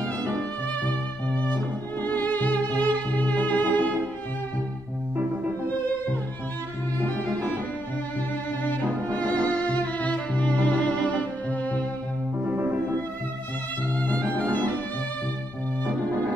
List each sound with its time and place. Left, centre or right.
0.4 s music: left
7.1 s cello: left
8.6 s music: left
12.4 s music: right
13.9 s music: left